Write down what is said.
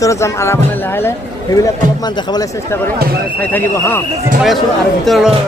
ভিতৰত যাম আৰু আপোনাৰ লাহে লাহে সেইবিলাক অলপমান দেখাবলৈ চেষ্টা কৰিম, আপোনালোকে চাই থাকিব। হা, গৈ আছোঁ আৰু ভিতৰলৈ।